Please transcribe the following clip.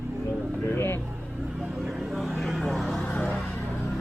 Yeah.